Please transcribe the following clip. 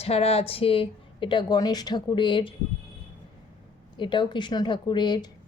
ছাড়া আছে, এটা গণেশ ঠাকুরের, এটাও কৃষ্ণ ঠাকুরের।